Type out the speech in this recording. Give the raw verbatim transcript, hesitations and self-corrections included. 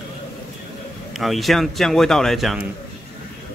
啊，以像这样味道来讲。